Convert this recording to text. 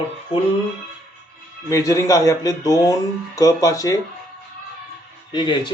फुल measuring आहे आपले 2 cup असे हे घ्यायचे.